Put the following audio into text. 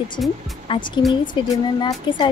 Kitchen. आज की मेरी इस वीडियो में मैं आपके साथ।